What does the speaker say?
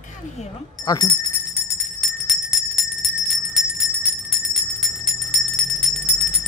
Can't hear them. I can.